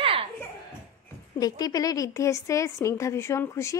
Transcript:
দেখতেই পেলে ঋদ্ধি এসছে, স্নিগ্ধা ভীষণ খুশি।